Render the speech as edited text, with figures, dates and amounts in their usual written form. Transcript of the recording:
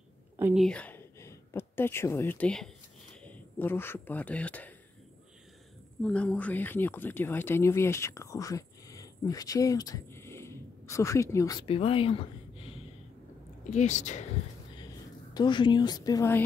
Они их подтачивают, и груши падают. Но нам уже их некуда девать. Они в ящиках уже мягчеют. Сушить не успеваем. Есть тоже не успеваем.